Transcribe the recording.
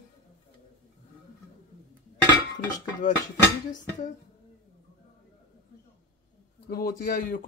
Крышка 2400. Вот я ее.